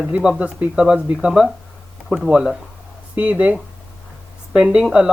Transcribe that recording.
Dream of the speaker was become a footballer. C ಇದೆ, spending a.